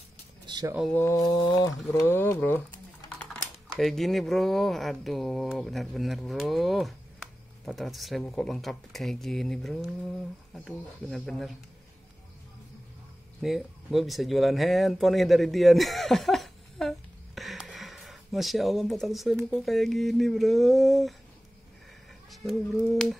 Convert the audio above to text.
Masya Allah, bro, bro. Kayak gini bro, aduh, benar-benar bro. 400.000 kok lengkap kayak gini bro. Aduh, benar-benar. Ini gue bisa jualan handphone nih dari dia nih. Masya Allah, 400.000 kok kayak gini bro. Masya Allah bro.